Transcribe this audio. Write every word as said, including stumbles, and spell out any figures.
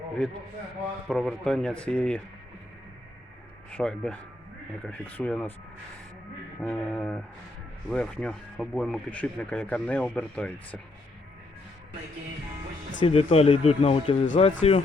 Від провертання цієї шайби, яка фіксує нас е, верхню обойму підшипника, яка не обертається. Ці деталі йдуть на утилізацію.